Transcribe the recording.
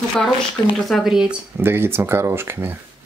Макарошками разогреть. Да какие-то с макарошками.